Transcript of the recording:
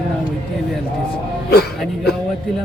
नाव आहे ते आलतेच आणि गावातील.